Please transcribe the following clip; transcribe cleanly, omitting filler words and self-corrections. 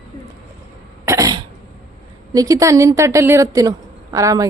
ನಿಖಿತಾ, ನಿನ್ನ ತಟ್ಟೆಲ್ಲಿರುತ್ತೀನು ಆರಾಮಾಗಿ.